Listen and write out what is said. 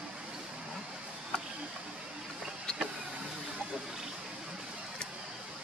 (no speech)